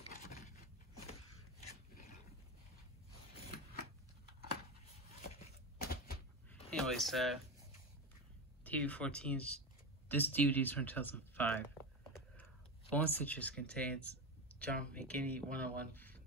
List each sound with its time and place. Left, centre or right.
5.4 s a sound: left
6.7 s speech: centre
8.6 s speech: centre
12.9 s speech: centre